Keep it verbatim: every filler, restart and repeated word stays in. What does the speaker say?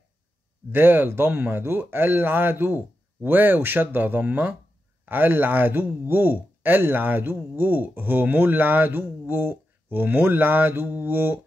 دال ضمة دو، العدو، واو شدة ضمة، العدو، العدو، هم العدو، هم العدو.